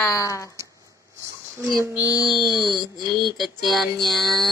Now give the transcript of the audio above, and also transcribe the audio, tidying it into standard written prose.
Look at me. Ih, keciannya.